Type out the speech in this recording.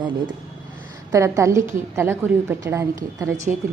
లేదు. తన తల్లికి తల కొరివి పెట్టడానికి తన చేతిలో.